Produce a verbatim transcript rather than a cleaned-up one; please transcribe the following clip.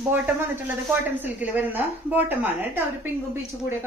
Bottom വന്നിട്ടുള്ളത് cotton സിൽക്കിൽ വരുന്ന ബോട്ടമാണ് കേട്ടോ. ഒരു പിങ്കും പീച്ചും കൂടിയ.